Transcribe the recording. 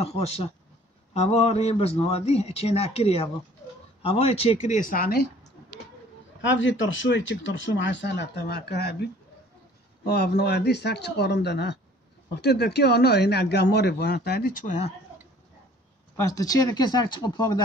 Xweş e. Eva riyê bizno adî çênekirî eva. Eva çêkirî sanê. Hev jî tirşoyê çik tirşo ma salata ma kir hebî. O ev no adî sak çi qorindin ha. Wextê dikê ono hîna gamorê bo ha tadî ço ha. Pas tu çê dikê sak çi pak.